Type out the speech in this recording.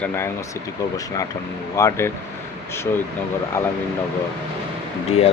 Narayanganj city corporation 58 ওয়ার্ডের Shahidnagar, আলামিননগর, DR.